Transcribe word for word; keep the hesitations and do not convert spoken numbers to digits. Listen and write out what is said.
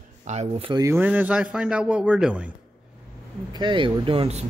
I will fill you in as I find out what we're doing. Okay, we're doing some